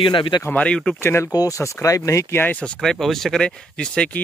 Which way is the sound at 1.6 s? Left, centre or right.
Left.